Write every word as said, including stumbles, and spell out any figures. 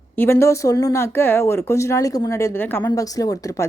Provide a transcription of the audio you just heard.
Even though சொல்லணுன்னாக்க ஒரு கொஞ்ச நாளைக்கு முன்னாடி வந்து கமெண்ட் பாக்ஸில் ஒருத்தர்.